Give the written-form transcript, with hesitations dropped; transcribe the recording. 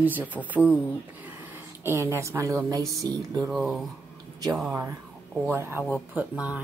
Use it for food. And that's my little Maecee little jar, or I will put my